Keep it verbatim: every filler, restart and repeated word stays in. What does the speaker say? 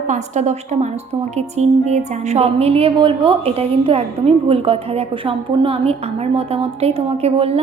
পাঁচটা দশটা মানুষ তোমাকে চিনবে, জানবে। সব মিলিয়ে বলবো, এটা কিন্তু একদমই ভুল কথা। দেখো, সম্পূর্ণ আমি আমার মতামতটাই তোমাকে বললাম।